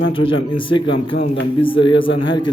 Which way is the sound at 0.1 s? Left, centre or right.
Left.